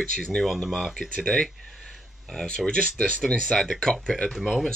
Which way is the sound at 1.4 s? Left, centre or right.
Centre.